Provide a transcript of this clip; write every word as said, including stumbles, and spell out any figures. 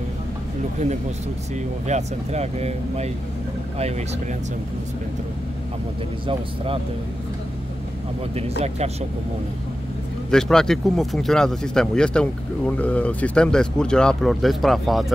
Lucrând în construcții o viață întreagă, mai ai o experiență în plus pentru a moderniza o stradă, a moderniza chiar și o comună. Deci, practic, cum funcționează sistemul? Este un, un uh, sistem de scurgere a apelor de suprafață.